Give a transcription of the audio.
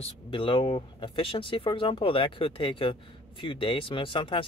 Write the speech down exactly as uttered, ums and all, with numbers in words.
Below efficiency, for example, that could take a few days. I mean, sometimes.